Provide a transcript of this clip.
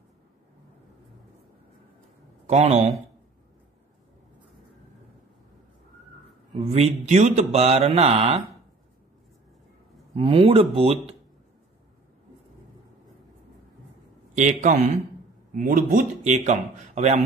કણો વિદ્યુત ભારના મૂળભૂત એકમ, મૂળભૂત એકમ. હવે આ